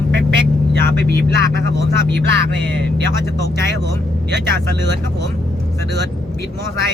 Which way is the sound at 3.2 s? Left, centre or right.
Left.